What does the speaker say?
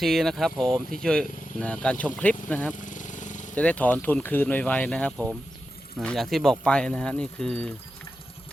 ทีนะครับผมที่ช่วยนะการชมคลิปนะครับ จะได้ถอนทุนคืนไวๆนะครับผม นะอย่างที่บอกไปนะฮะนี่คือ